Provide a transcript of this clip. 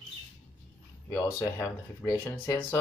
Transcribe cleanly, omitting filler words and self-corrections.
We also have the vibration sensor.